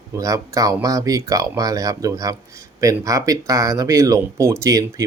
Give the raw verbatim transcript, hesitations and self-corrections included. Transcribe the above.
ดูครับเก่ามากพี่เก่ามากเลยครับดูครับ เป็นพระปิดตานะพี่หลวงปู่จีนพิมพ์